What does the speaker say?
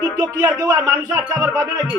যুদ্ধ কি আর কেউ আর মানুষ আটকাবার পাবে নাকি?